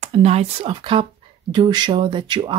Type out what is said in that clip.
Knights of Cup do show that you